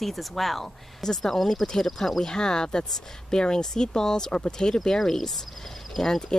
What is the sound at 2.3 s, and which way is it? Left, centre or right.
Speech, left.